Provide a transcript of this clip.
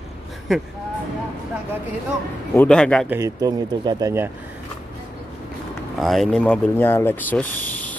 Saya udah nggak kehitung. Udah nggak kehitung itu katanya. Nah, ini mobilnya Lexus.